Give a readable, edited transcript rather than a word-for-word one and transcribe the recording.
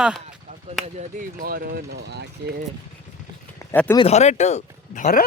কখনো যদি মরণ আসে। তুমি ধরো একটু, ধরো।